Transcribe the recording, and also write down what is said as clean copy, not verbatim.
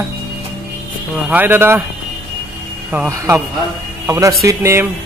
High দাদা, আপোনাৰ sweet name?